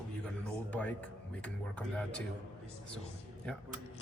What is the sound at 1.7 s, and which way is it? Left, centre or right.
Speech, centre.